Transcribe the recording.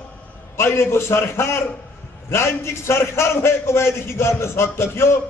अहिलेको सरकार राजनीतिक सरकार भएको भएदेखि गर्न सक्दथ्यो।